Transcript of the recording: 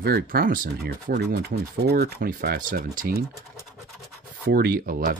Very promising here. 41-24, 25-17, 40-11.